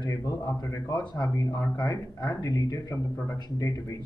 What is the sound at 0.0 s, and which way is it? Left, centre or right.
Speech, left.